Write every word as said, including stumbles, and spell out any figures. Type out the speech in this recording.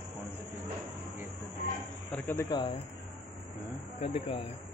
कौन से page gate तो दिए। अरे कद का है? हाँ? कद का है?